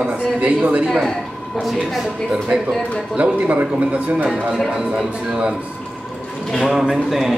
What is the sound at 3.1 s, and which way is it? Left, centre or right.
A man's voice, right.